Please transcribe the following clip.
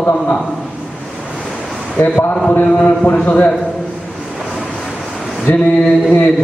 না, এই পাহাড়পুর ইউনিয়ন পরিষদের যিনি।